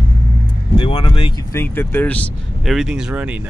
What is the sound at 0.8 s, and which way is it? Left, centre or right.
Speech, centre.